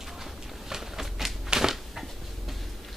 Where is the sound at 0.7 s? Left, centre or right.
Centre.